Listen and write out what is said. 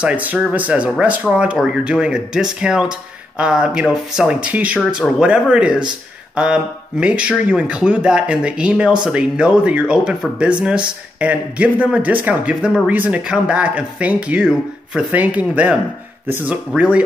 Service as a restaurant, or you're doing a discount, selling t-shirts or whatever it is, make sure you include that in the email so they know that you're open for business, and give them a discount, give them a reason to come back and thank you for thanking them. This is really